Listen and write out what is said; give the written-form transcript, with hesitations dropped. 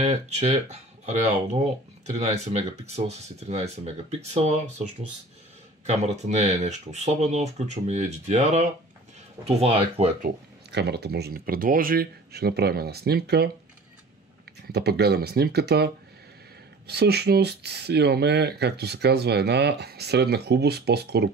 Че реално 13 мегапиксела са си 13 мегапиксела. Всъщност камерата не е нещо особено. Включваме и HDR-а. Това е, което камерата може да ни предложи. Ще направим една снимка. Да пък гледаме снимката. Всъщност имаме, както се казва, една средна хубост, по-скоро.